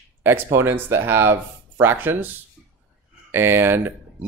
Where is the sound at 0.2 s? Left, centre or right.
Right.